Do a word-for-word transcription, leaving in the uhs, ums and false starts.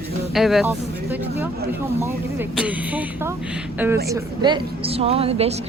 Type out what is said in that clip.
Evet. Altı buçukta açılıyor ve şu an mal gibi bekliyoruz. Soğukta. Evet ve şu an hani beş.